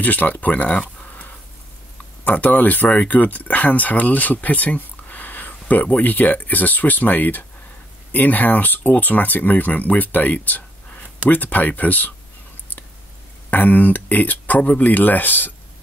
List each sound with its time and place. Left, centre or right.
0.0 s speech: left
13.5 s speech: left